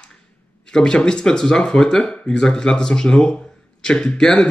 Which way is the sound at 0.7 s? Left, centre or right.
Left.